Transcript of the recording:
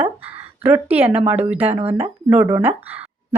ರೊಟ್ಟಿಯನ್ನು ಮಾಡುವ ವಿಧಾನವನ್ನು ನೋಡೋಣ.